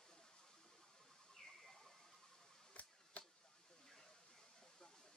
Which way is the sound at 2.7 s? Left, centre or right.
Left.